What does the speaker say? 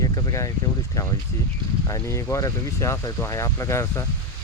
एकच गाय तेवढीच ठेवायची. आणि गोऱ्याचा विषय असा आहे, तो आहे आपला घरचा.